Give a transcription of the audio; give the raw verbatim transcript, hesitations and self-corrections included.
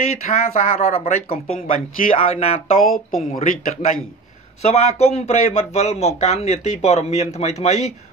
ថាសហរដ្ឋអាមេរិកកំពុងបញ្ជាឲ្យ NATO ពង្រីកទឹកដី។ ស្វាគមន៍ប្រិយមិត្តវិលមកកាន់នាទីព័ត៌មានថ្មីថ្មី។